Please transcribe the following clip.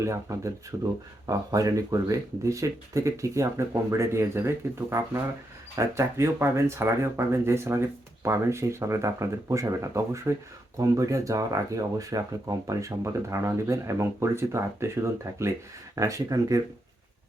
আপনাদের শুধু হয়রানি করবে। দেশের থেকে ঠিকই আপনার কম্পিউটার নিয়ে যাবে, কিন্তু আপনার চাকরিও পাবেন, স্যালারিও পাবেন, যে স্যালারি পাবেন সেই স্যালারিতে আপনাদের পোষাবে না। তো অবশ্যই কম্পিউটার যাওয়ার আগে অবশ্যই আপনার কোম্পানি সম্পর্কে ধারণা নেবেন এবং পরিচিত আত্মীয় স্বজন থাকলে সেখানকার।